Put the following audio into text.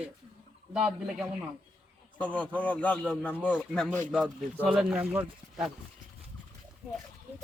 দাওয়াত দিলে কেমন হয়? চলো চলো, যাও যাও, মেম্বার মেম্বার দাওয়াত দিই। চলেন মেম্বার।